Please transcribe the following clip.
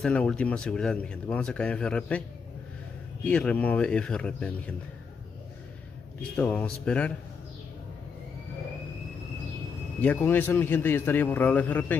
En la última seguridad, mi gente. Vamos acá en FRP y remove FRP, mi gente. Listo, vamos a esperar. Ya con eso, mi gente, ya estaría borrado la FRP.